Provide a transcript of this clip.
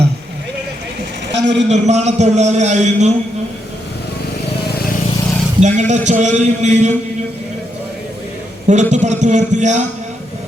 ഞാനൊരു നിർമ്മാണ തൊഴിലാളിയായിരുന്നു. ഞങ്ങളുടെ ചോരയും നീരും കൊടുത്തു പടുത്തുയർത്തിയ.